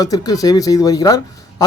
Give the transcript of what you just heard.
சேவை செய்து வருகிறார்.